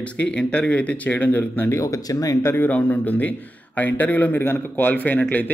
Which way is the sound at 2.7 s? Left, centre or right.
Left.